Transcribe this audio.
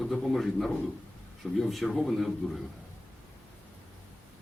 Допоможіть народу, щоб його вчергове не обдурили.